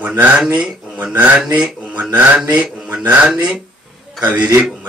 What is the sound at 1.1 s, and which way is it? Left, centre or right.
Speech, right.